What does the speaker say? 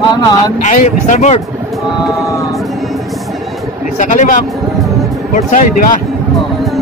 Kanan. Ay, starboard. Sa kaliwa, port side, di ba? Oh.